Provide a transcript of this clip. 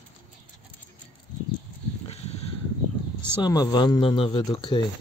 Sama wanna nawet ok.